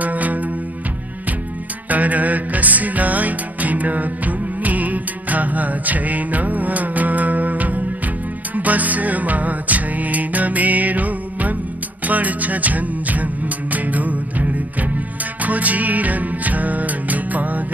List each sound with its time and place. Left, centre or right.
0.0 s music: right
1.9 s music: right